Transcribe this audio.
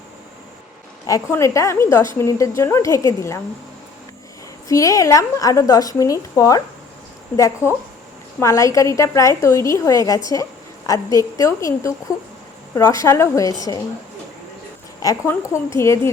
এখন এটা আমি 10 মিনিটের জন্য ঢেকে দিলাম। ফিরে এলাম আরও 10 মিনিট পর। দেখো মালাইকারিটা প্রায় তৈরি হয়ে গেছে আর দেখতেও কিন্তু খুব রসালো হয়েছে। এখন খুব ধীরে ধীরে।